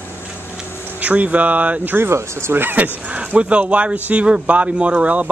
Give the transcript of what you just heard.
Trevose, that's what it is. With the wide receiver, Bobby Martorella.